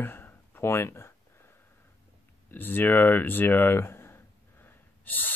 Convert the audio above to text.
0.00.